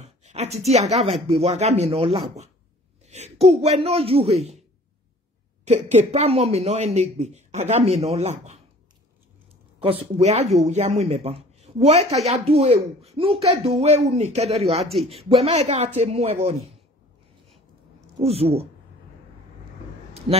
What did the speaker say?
Atiti a gha vba egbe vbọ, a gha miẹn ne ọ la owa. Ke uwẹ ne ọ ye uhe, ke proud mommy ne ọ rẹn ne egbe, a gha miẹn ne ọ la owa. Cause wẹ a yo ya mu imẹ ban. Wẹ ka ya du eru, ne u ke do eru ni kẹdẹrriọ a dee, wẹ ma gha te mu ẹvbo ni. Uzuọ. Na.